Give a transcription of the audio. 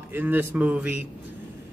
In this movie.